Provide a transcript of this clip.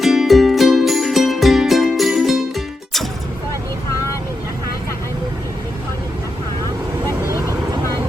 สวัสดีค่ะหนึ่งนะคะ จากไอมูจิอิเล็กทรอนิกส์นะคะ วันนี้หนึ่งจะมา